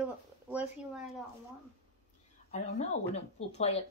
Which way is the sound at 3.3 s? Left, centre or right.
Centre.